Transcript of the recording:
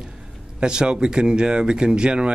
Let's hope we can generate.